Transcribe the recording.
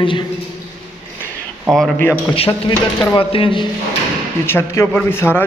और अभी आपको छत भी इधर करवाते हैं जी। ये छत के ऊपर भी सारा।